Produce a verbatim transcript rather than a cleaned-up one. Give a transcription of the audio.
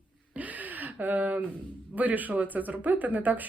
Е, Вирішила це зробити. Не так,